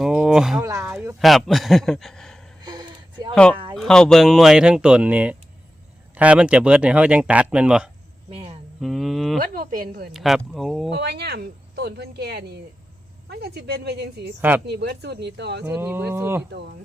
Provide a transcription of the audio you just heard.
โอ้ เอาหลายอยู่ ครับ สิเอาหลายอยู่ เฮาเบิ่งหน่วยทั้งต้นนี่ถ้ามันจะเบิดนี่เฮายังตัดแม่นบ่ แม่น อืม เบิดบ่เป็นเพิ่น ครับโอ้ เพราะว่ายามต้นเพิ่นแก่นี่ มันก็สิเป็นไปจังซี่ ครับ สุดนี่เบิดสุดนี่ต่อสุดนี่เบิดสุดนี่ต่อ